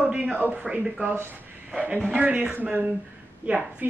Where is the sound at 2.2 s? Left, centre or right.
Right.